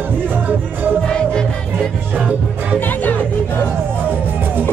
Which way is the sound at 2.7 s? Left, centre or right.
Left.